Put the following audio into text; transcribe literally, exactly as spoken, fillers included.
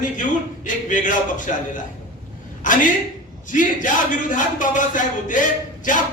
घेऊन एक वेगळा पक्ष आलेला आहे. आणि जी ज्या विरोधात बाबासाहेब होते, ज्या.